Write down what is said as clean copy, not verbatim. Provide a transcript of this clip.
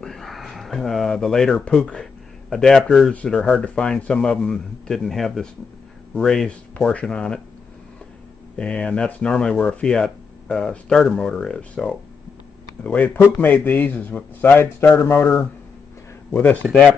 The later Puch adapters that are hard to find, some of them didn't have this raised portion on it, and that's normally where a Fiat starter motor is. So the way Puch made these is with the side starter motor with this adapter.